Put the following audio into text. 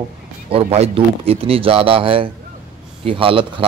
और भाई धूप इतनी ज़्यादा है कि हालत ख़राब।